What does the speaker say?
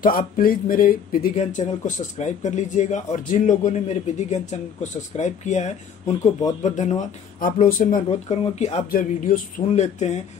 तो आप प्लीज़ मेरे विधि ज्ञान चैनल को सब्सक्राइब कर लीजिएगा और जिन लोगों ने मेरे विधि ज्ञान चैनल को सब्सक्राइब किया है उनको बहुत बहुत धन्यवाद। आप लोगों से मैं अनुरोध करूंगा कि आप जब वीडियो सुन लेते हैं।